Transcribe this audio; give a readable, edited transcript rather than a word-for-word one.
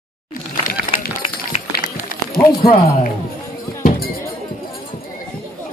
Home cry.